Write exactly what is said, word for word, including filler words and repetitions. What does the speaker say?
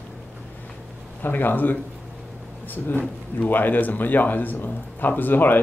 他那个好像是是不是乳癌的什么药还是什么？他不是后来。